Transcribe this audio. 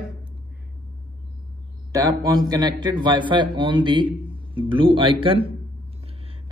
Tap on connected Wi-Fi on the blue icon.